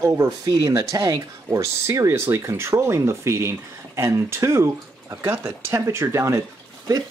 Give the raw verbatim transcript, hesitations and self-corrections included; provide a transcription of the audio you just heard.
Overfeeding the tank or seriously controlling the feeding. And two, I've got the temperature down at